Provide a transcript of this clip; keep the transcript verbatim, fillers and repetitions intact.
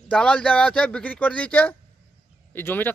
দালাল যারা আছে বিক্রি করে দিয়েছে। এই জমিটা।